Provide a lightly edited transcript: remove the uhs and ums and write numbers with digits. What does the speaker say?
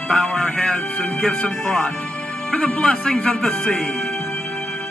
Bow our heads and give some thought for the blessings of the sea.